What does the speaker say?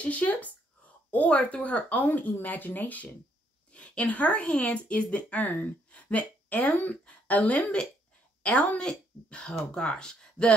Relationships or through her own imagination. In her hands is the urn, the alembic, oh gosh, the